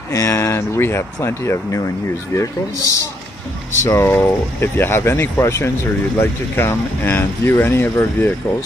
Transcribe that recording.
And we have plenty of new and used vehicles. So if you have any questions or you'd like to come and view any of our vehicles,